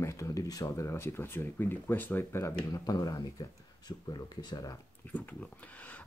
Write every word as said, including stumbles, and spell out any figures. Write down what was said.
Permettono di risolvere la situazione. Quindi questo è per avere una panoramica su quello che sarà il futuro.